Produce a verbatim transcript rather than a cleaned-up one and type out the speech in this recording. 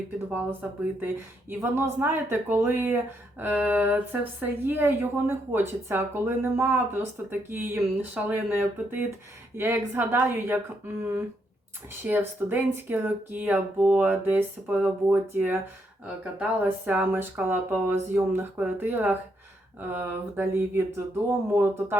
Підвал забитий. І воно, знаєте, коли е, це все є, його не хочеться, а коли нема, просто такий шалений апетит. Я як згадаю, як м, ще в студентські роки або десь по роботі е, каталася, мешкала по зйомних квартирах е, вдалі від дому, то